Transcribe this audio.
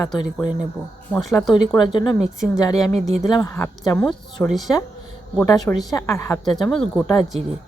তৈরি করে নেব। মশলা তৈরি করার জন্য মিক্সিং জারে আমি দিয়ে দিলাম হাফ চামচ সরিষা, গোটা সরিষা আর হাফ চা চামচ গোটা জিরে।